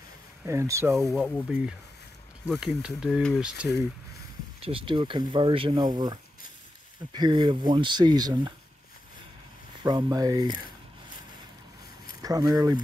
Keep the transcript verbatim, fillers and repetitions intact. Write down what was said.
And so what we'll be looking to do is to just do a conversion over a period of one season from a primarily